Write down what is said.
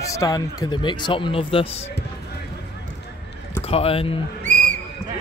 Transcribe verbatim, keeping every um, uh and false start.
Stand, can they make something of this? Cut in.